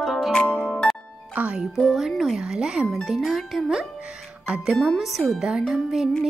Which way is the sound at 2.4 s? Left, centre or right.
Centre.